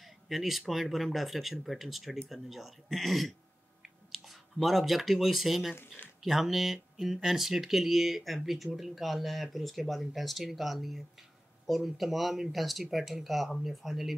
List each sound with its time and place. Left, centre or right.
0.0 s speech: centre
3.8 s a sound: centre
4.6 s speech: centre